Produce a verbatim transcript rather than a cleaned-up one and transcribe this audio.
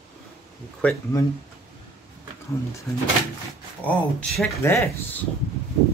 Equipment, content. Oh, check this.